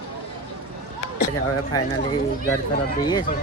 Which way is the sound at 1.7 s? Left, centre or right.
Centre.